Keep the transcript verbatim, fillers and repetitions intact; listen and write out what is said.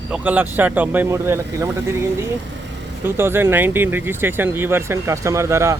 ఒక లక్ష తొంభై మూడు వేల కిలోమీటర్ తిరిగింది. Two thousand nineteen registration, V version. Customer ధర.